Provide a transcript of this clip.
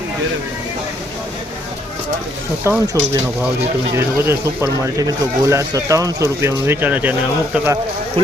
5700 રૂપિયાનો ભાવ છે. તમે જોઈ શકો છો, સુપર માલ છે મિત્રો. ગોલા 5700 રૂપિયામાં વેચાણા છે અને અમુક ટકા.